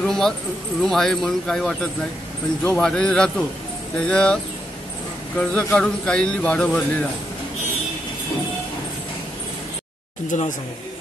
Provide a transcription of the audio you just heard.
Room आहे म्हणून काही वाटत नाही, पण जो भाड्याने राहतो त्याच्या कर्ज काढून काहींनी भाडं भरलेलं आहे. तुमचं नाव सांगा.